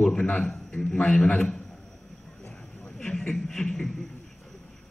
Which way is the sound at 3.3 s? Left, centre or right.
Centre.